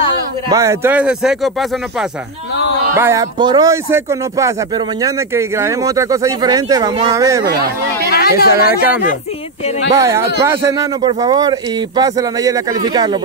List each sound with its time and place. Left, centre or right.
0.5 s speech: centre
3.0 s speech: centre
7.4 s speech: right
8.1 s speech: left
9.9 s speech: centre